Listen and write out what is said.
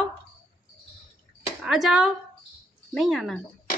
आ जाओ, नहीं आना।